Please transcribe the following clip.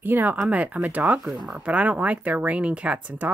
You know, I'm a dog groomer, but I don't like their raining cats and dogs.